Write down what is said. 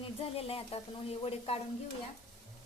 नीट झालेलं आहे. आता आपण हे वडे काढून घेऊया.